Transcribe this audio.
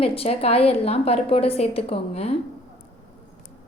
வச்ச காயெல்லாம் பருப்போடு சேர்த்துக்கோங்க.